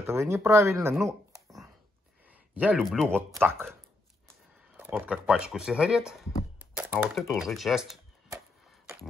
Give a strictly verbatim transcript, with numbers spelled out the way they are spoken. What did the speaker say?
Этого неправильно, но я люблю вот так. Вот как пачку сигарет, а вот эту уже часть.